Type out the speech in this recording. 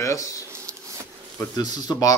But this is the box.